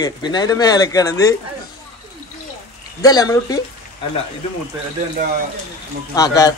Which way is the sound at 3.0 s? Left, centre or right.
Centre.